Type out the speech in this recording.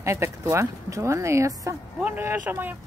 Это кто? Джованесса. Ванесса моя.